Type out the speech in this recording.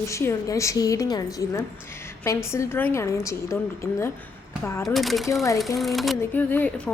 ചെയ്തുകൊണ്ടിരിക്കുന്നത് ഷെയ്ഡിങ് ആണ് ചെയ്യുന്നത്. പെൻസിൽ ഡ്രോയിങ് ആണ് ഞാൻ ചെയ്തുകൊണ്ടിരിക്കുന്നത്. പാറു എന്തൊക്കെയോ വരയ്ക്കാൻ വേണ്ടി എന്തൊക്കെയൊക്കെ.